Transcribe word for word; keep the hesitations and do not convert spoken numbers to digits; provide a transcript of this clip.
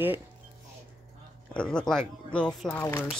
It look like little flowers.